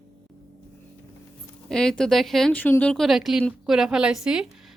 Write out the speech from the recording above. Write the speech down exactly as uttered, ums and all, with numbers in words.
এই তো দেখেন, সুন্দর করে ক্লিন করে ফেলাইছি।